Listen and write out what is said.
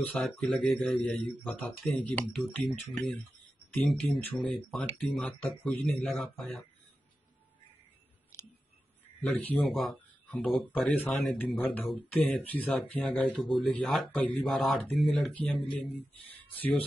साहब के लगे गए, यही बताते हैं कि 2 टीम छोड़े, 3 टीम छोड़े, 5 टीम, आज तक कोई नहीं लगा पाया लड़कियों का। हम बहुत परेशान हैं, दिन भर दौड़ते हैं। एफसी साहब के यहाँ गए तो बोले कि आज पहली बार 8 दिन में लड़कियां मिलेंगी। सीओ।